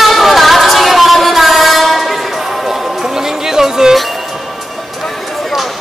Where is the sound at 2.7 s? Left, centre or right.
Centre.